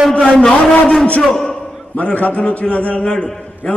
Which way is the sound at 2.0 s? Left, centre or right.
Left.